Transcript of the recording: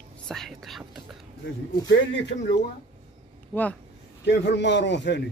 صحيت حفظك. لازم. وكاين اللي كملوا. واه. كاين في ال marron ثاني.